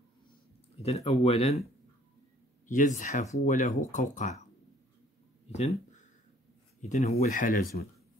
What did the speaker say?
إذن أولا يزحف وله قوقعة، إذن هو الحلزون.